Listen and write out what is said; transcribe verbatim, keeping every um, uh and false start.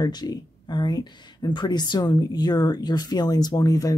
All right. And pretty soon your, your feelings won't even